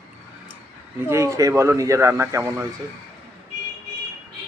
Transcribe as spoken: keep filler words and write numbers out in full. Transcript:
নিজেই খেয়ে বলো নিজের রান্না কেমন হয়েছে।